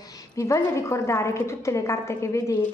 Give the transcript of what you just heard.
Vi voglio ricordare che tutte le carte che vedete